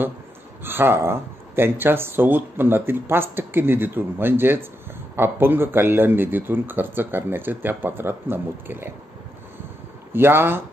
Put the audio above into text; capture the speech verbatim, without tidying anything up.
हा त्यांच्या स्वउत्पन्नातील पाच टक्के निधीतून म्हणजेच अपंग कल्याण निधीतून खर्च करण्याचे त्या पत्रात नमूद केले आहे. या.